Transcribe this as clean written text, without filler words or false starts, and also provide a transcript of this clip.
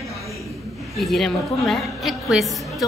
Vi diremo com'è. E questo.